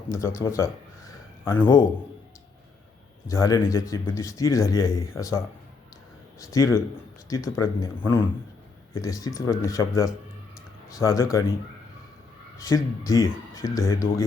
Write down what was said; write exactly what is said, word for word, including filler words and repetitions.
तत्वाचा अनुभव झाल्याने ज्याची बुद्धी स्थिर झाली आहे असा स्थिर स्थितप्रज्ञ. म्हणून येथे स्थितप्रज्ञ शब्दात साधक आणि सिद्धी सिद्ध हे दोघे.